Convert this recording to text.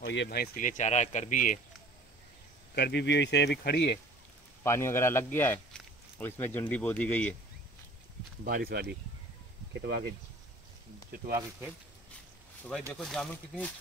और ये भैंस के लिए चारा है, करबी है, करबी भी वैसे अभी खड़ी है, पानी वगैरह लग गया है और इसमें जुंडी बो दी गई है बारिश वाली, खेतवा के जुतवा के खेत। तो भाई देखो जामुन कितनी।